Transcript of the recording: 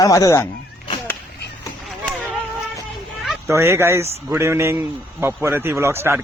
માથે જાંગ. તો હે guys, good evening. બપોરેથી vlog start.